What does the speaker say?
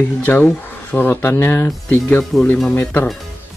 Jauh sorotannya 35 meter.